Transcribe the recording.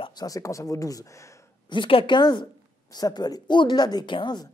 Ça, c'est quand ça vaut 12. Jusqu'à 15, ça peut aller. Au-delà des 15,